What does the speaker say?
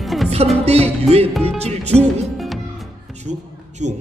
3대 유해 물질 중.